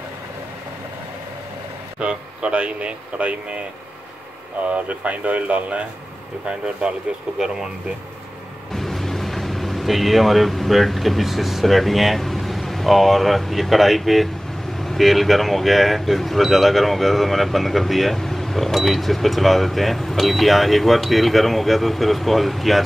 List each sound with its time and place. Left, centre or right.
2.0 s speech: right
4.6 s speech: right
6.4 s speech: right
8.7 s speech: centre
14.8 s vehicle: centre
15.0 s speech: centre